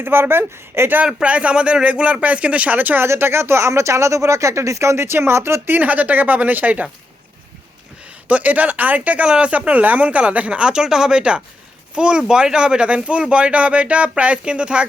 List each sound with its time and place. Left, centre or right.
0.0 s speech: right
1.0 s speech: centre
8.3 s speech: centre